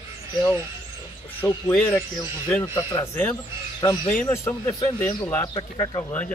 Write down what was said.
Que é o Show Poeira que o governo está trazendo, também nós estamos defendendo lá para que Cacaulândia